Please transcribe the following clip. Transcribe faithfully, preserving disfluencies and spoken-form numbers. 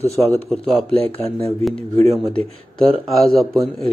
स्वागत करतो आपल्या एका नवीन व्हिडिओमध्ये. तर आज आपण.